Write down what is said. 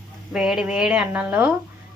వేడి వేడి అన్నంలో.